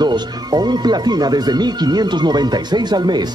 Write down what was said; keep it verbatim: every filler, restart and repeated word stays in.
Dos o un Platina desde mil quinientos noventa y seis al mes.